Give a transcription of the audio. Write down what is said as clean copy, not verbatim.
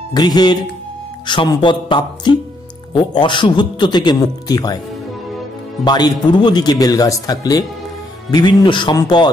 গৃহের সম্পদ প্রাপ্তি ও অশুভত্ব থেকে মুক্তি হয়। বাড়ির পূর্ব দিকে বেলগাছ থাকলে বিভিন্ন সম্পদ।